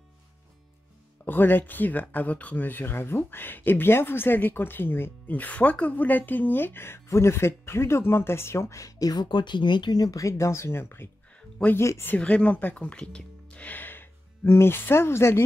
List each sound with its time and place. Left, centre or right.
1.2 s speech: left
12.2 s speech: centre; by 15.4 s left